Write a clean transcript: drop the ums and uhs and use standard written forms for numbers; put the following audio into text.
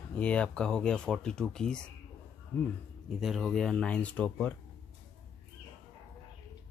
ये आपका हो गया 42 कीज़। इधर हो गया 9 स्टॉपर।